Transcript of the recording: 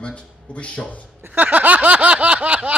Will be shot.